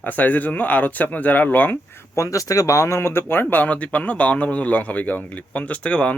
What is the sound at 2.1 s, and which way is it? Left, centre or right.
Speech, left.